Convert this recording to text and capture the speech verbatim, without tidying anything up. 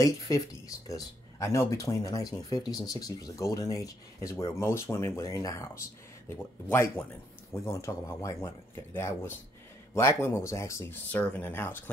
Late fifties, because I know between the nineteen fifties and sixties was a golden age, is where most women were in the house. They were white women. We're gonna talk about white women. Okay, that was, black women was actually serving in the house.